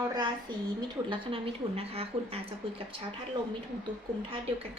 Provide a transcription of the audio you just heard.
ราศีมิถุนลัคนามิถุนนะคะ คุณอาจจะคุยกับชาวธาตุลมมิถุนตุลกุมธาตุเดียวกัน